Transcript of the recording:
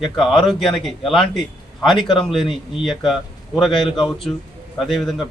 యొక్క ఆరోగ్యానికి ఎలాంటి హానికరం లేని ఈ యొక్క కూరగాయలు కావచ్చు, అదేవిధంగా.